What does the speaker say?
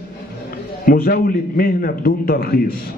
مزاولة مهنة بدون ترخيص.